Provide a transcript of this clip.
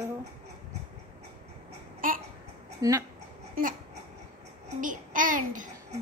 हो? न। The end.